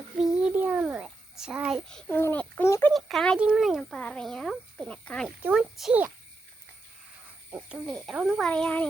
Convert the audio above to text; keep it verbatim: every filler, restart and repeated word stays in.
Video എന്ന് വെച്ചാൽ ഇങ്ങനെ കുഞ്ഞു കുഞ്ഞു കാര്യങ്ങൾ ഞാൻ പറയാം, പിന്നെ കാണിക്കുകയും ചെയ്യാം. എനിക്ക് വേറെ ഒന്നും പറയാൻ.